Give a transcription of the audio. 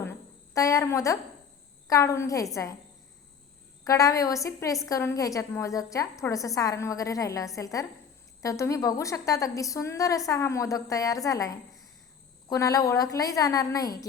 तयार मोदक काढून घ्यायचा आहे. कडा व्यवस्थित प्रेस करून घ्यायच्यात मोदकच्या, थोडंसं सारण वगैरे राहिलं असेल तर. तर तुम्ही बघू शकतात अगदी सुंदर असा हा मोदक तयार झाला आहे. कोणाला ओळखलंही जाणार नाही.